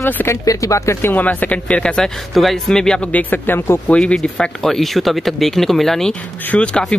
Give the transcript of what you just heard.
हम लोग second pair की बात करते हैं, वो हमारा सेकंड पेयर कैसा है। तो गाइस इसमें भी आप लोग देख सकते हैं हमको कोई भी डिफेक्ट और इशू तो अभी तक देखने को मिला नहीं। शूज काफी